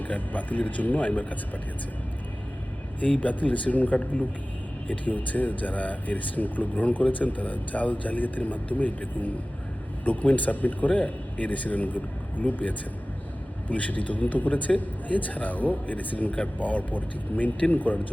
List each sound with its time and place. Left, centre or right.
0.0 s speech: left
3.0 s speech: left